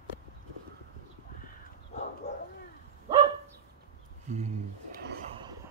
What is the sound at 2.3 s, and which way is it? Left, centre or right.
Bow-wow, left.